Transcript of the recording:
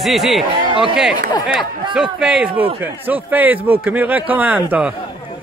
Sì, ok, su Facebook, mi raccomando.